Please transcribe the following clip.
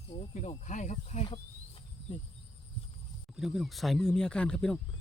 โอ้พี่น้องค่ายครับค่ายครับ นี่ พี่น้องพี่น้องสายมือมีอาการครับพี่น้อง